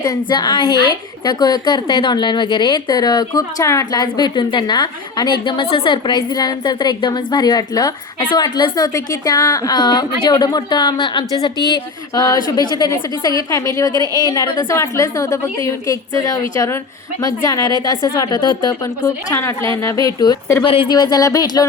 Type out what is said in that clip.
त्यांचं आहे, त्या करतायत ऑनलाईन वगैरे. तर खूप छान वाटलं आज भेटून त्यांना आणि एकदम असं सरप्राईज दिल्यानंतर तर एकदमच भारी वाटलं. असं वाटलंच नव्हतं की त्या म्हणजे एवढं मोठं आमच्यासाठी शुभेच्छा देण्यासाठी सगळी फॅमिली वगैरे येणार आहेत असं वाटलंच नव्हतं. फक्त येऊन केकचं विचारून मग जाणार आहेत असंच वाटत होतं, पण खूप छान वाटलं यांना भेटून. तर बरेच दिवस झाला भेटलो.